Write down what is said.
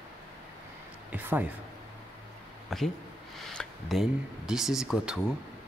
A 5. Okay, then this is equal to.